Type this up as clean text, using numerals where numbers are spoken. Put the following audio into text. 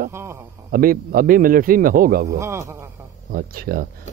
हाँ। अभी अभी मिलिट्री में होगा वो। हाँ। अच्छा।